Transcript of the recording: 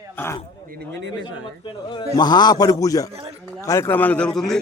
మహాపడి పూజ కార్యక్రమానికి జరుగుతుంది.